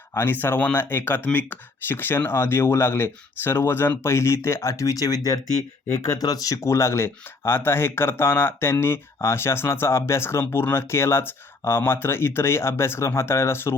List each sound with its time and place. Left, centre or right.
0.1 s speech: left